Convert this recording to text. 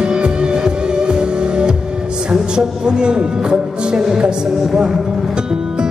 상처뿐인 거친 가슴과.